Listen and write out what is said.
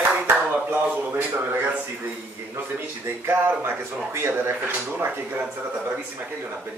Meritano l'applauso, lo meritano i ragazzi, i nostri amici dei Karma che sono qui ad RF101. Che gran serata, bravissima Kelly, una bellissima.